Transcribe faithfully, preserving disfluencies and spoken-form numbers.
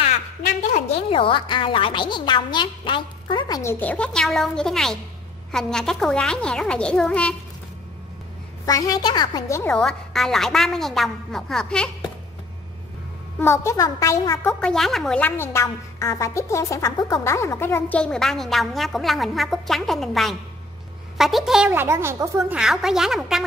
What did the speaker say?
Năm cái hình dáng lụa à, loại bảy nghìn đồng nha. Đây có rất là nhiều kiểu khác nhau luôn như thế này. Hình các cô gái nè, rất là dễ thương ha. Và hai cái hộp hình dáng lụa à, loại ba mươi nghìn đồng một hộp ha. Một cái vòng tay hoa cúc có giá là mười lăm nghìn đồng. À, và tiếp theo sản phẩm cuối cùng đó là một cái rơm chi mười ba nghìn đồng nha, cũng là hình hoa cúc trắng trên nền vàng. Và tiếp theo là đơn hàng của Phương Thảo có giá là một trăm.